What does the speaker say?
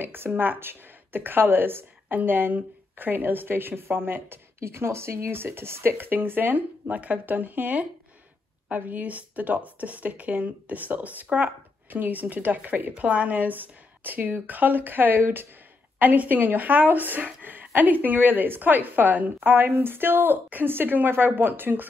Mix and match the colours and then create an illustration from it. You can also use it to stick things in, like I've done here. I've used the dots to stick in this little scrap. You can use them to decorate your planners, to colour code anything in your house, anything really. It's quite fun. I'm still considering whether I want to include